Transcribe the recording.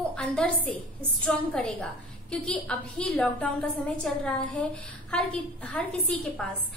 अंदर से स्ट्रॉन्ग करेगा, क्योंकि अभी लॉकडाउन का समय चल रहा है, हर किसी के पास।